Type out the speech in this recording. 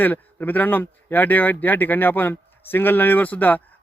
तर मित्रांनो, या ठिकाणी आपण सिंगल नळीवर सुद्धा.